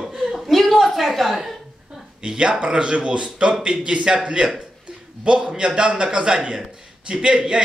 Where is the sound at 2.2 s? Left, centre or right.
Centre.